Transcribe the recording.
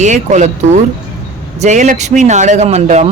ஏ. கொளத்தூர், ஜெயலட்சுமி நாடக மன்றம்.